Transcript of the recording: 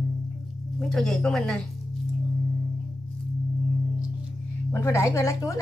Miếng xôi gì của mình này, mình phải để cho lá chuối.